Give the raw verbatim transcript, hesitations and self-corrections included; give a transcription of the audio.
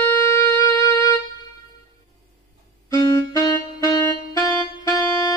(no speech)